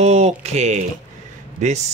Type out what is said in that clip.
Okay, this